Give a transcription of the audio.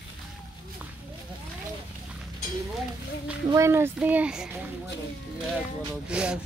Buenos días. Buenos días, buenos días.